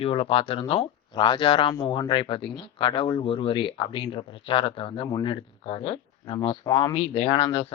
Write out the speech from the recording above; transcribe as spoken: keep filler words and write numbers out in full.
வீடியோவில் பார்த்துருந்தோம். ராஜா ராம்மோகன் ராய் பார்த்தீங்கன்னா கடவுள் ஒருவரே அப்படின்ற பிரச்சாரத்தை வந்து முன்னெடுத்திருக்காரு. நம்ம சுவாமி தயானந்த.